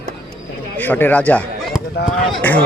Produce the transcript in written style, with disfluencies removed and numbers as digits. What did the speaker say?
শটে রাজা।